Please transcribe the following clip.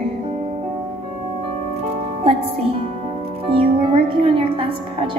Let's see. You were working on your class project.